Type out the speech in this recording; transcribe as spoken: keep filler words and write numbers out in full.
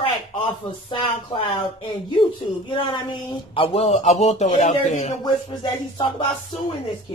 Off of SoundCloud and YouTube. You know what I mean? I will. I will throw it out there. And there's even whispers that he's talking about suing this kid.